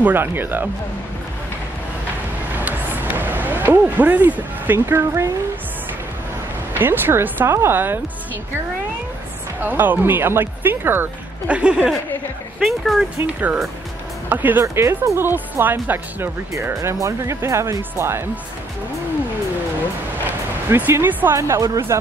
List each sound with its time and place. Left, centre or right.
0.0 s speech: right
2.5 s a sound: right
3.8 s speech: right
4.7 s speech: right
6.7 s speech: right
9.6 s speech: right
11.4 s speech: centre
12.5 s speech: centre
13.3 s speech: centre
14.6 s speech: right
21.0 s speech: right
21.4 s speech: right